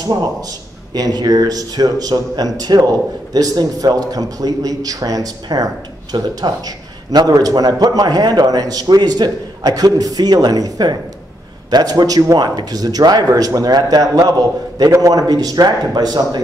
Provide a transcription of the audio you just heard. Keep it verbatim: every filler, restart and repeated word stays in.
Swells in here to, so until this thing felt completely transparent to the touch. In other words, when I put my hand on it and squeezed it, I couldn't feel anything. That's what you want, because the drivers, when they're at that level, they don't want to be distracted by something.